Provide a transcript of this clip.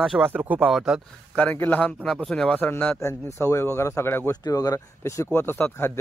असे वासरं खूप आवडतात, कारण की लहानपणापासून या वासरांना त्यांची सवय वगैरे सगळ्या गोष्टी वगैरे ते शिकवत असतात, खाद्य.